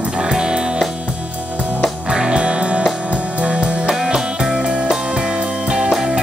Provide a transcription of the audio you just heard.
(no speech)